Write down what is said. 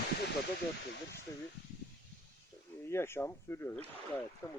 Burada da 4 yıldır işte bir yaşam sürüyoruz. Gayet de mutlu.